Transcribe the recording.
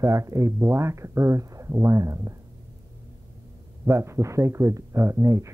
Fact, a black earth land. That's the sacred nature.